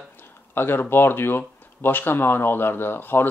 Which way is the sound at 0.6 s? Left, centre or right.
Left.